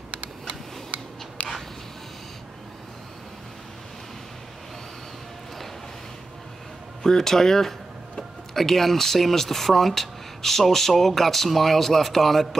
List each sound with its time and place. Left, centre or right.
0.9 s a sound: right
1.4 s dog: left
7.0 s speech: centre